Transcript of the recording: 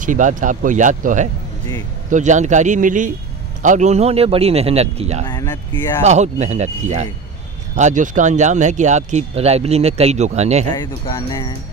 अच्छी बात है, आपको याद तो है जी। तो जानकारी मिली और उन्होंने बड़ी मेहनत किया, बहुत मेहनत किया। आज उसका अंजाम है कि आपकी रायबरेली में कई दुकानें हैं। कई दुकानें हैं।